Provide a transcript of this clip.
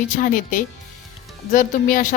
छान येते. जर तुम्ही अशा